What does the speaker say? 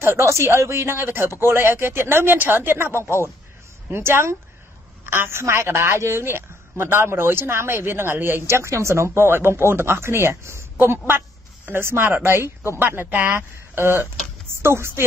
ត្រូវដក CLV ហ្នឹងឲ្យវាត្រូវបកគោលអីឲ្យគេទៀតនៅមានច្រើនទៀតណាបងប្អូន។ អញ្ចឹងអាខ្មែរកដាលយើងនេះមិនដល់100ឆ្នាំទេវានឹងអាលាយ។ អញ្ចឹងខ្ញុំសំណូមពរឲ្យបងប្អូនទាំងអស់គ្នាកុំបាត់នៅស្មារតីកុំបាត់នៅការស្ទុះស្ទា។